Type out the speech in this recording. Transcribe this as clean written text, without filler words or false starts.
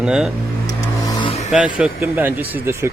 Ben söktüm. Bence siz de sök.